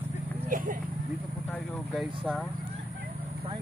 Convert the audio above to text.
Ayan. Dito po tayo guys sa